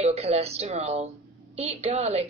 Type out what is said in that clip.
Your cholesterol. Eat garlic.